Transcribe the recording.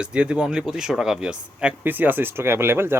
দিয়ে দিব অনলি 2500 টাকা ভিউয়ার্স। এক পিসই আছে স্টক অ্যাভেলেবেল।